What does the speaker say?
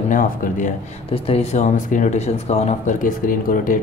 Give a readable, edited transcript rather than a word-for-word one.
हमने ऑफ कर दिया है। तो इस तरीके से home screen rotations का ऑन ऑफ करके स्क्रीन को रोटेट।